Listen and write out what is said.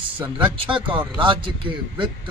संरक्षक और राज्य के वित्त